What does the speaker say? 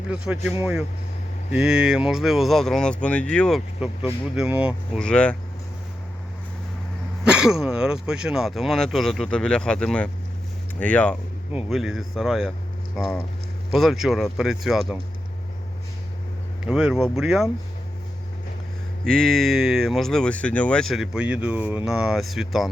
З Фатімою. І, можливо, завтра у нас понеділок, тобто будемо вже розпочинати. У мене теж тут біля хати я, ну, виліз із сарая позавчора перед святом. Вирвав бур'ян. І, можливо, сьогодні ввечері поїду на світанок.